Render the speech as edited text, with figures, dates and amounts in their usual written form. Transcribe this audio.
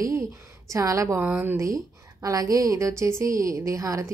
చాలా బాగుంది. అలాగే ఇది వచ్చేసి ఇది హారతి.